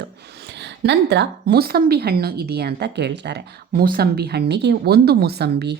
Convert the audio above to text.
ನಂತರ ಮೂಸಂಬಿ ಹಣ್ಣು ಇದೆಯಾ ಅಂತ ಕೇಳ್ತಾರೆ. ಮೂಸಂಬಿ ಹಣ್ಣಿಗೆ ಒಂದು ಮೂಸಂಬಿ.